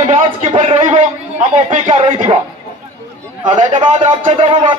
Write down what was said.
Match କିପରି ରହିବ ଆମ ଅପେକ୍ଷା ରହିଥିବା। ଧନ୍ୟବାଦ ରାମଚନ୍ଦ୍ର ବାବୁ।